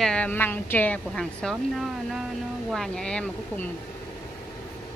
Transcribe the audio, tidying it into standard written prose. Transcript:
Măng tre của hàng xóm nó qua nhà em mà cuối cùng.